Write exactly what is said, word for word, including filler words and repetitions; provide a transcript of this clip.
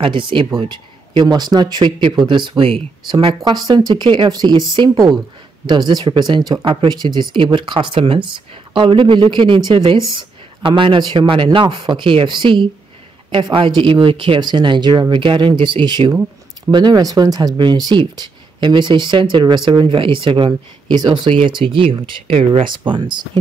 Are disabled. You must not treat people this way. So my question to K F C is simple. Does this represent your approach to disabled customers? Or will you be looking into this? Am I not human enough for K F C? F I G emailed K F C Nigeria regarding this issue, but no response has been received. A message sent to the restaurant via Instagram is also yet to yield a response.